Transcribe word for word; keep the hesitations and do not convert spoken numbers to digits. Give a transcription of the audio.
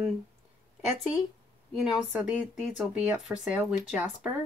Etsy, you know, so these, these will be up for sale with Jasper.